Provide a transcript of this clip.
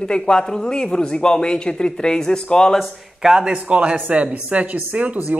34 livros igualmente entre três escolas. Cada escola recebe R$ 701.